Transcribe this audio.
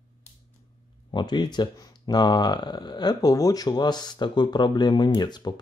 Вот видите, на Apple Watch у вас такой проблемы нет с